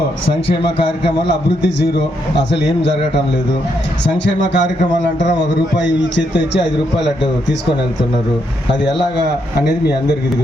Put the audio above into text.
సంక్షేమ కార్యక్రమాలు అభివృద్ధి జీరో, అసలు ఏం జరగటం లేదు. సంక్షేమ కార్యక్రమాలు అంటారా, 1 రూపాయి ఈ చేత్తో ఇచ్చి 5 రూపాయలు అటు తీసుకొని వెళ్తున్నారు. అది ఎలాగా అనేది మీ అందరికీ.